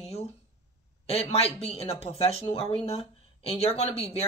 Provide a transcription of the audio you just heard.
You, it might be in a professional arena, and you're going to be very